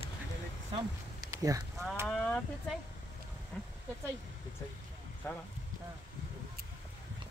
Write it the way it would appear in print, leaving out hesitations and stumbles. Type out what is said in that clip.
Yeah. Ah, petsay. Petsay. Petsay. Tsara.